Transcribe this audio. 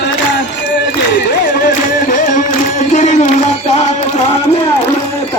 जय देव जय देव जय Shri गुरु दत्ताय स्वामी.